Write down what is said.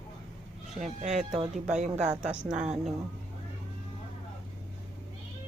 Siyempre, eto, di ba yung gatas na ano.